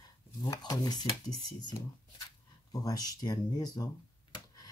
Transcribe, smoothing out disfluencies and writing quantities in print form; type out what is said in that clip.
Vous prenez cette décision pour acheter une maison.